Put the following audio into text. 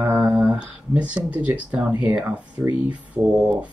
Missing digits down here are 3, 4,